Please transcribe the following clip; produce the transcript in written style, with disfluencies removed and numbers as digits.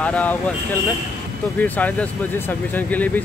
आ रहा हूँ हॉस्टल में, तो फिर 10:30 बजे सबमिशन के लिए भी।